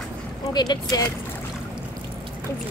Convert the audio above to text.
Okay, that's it.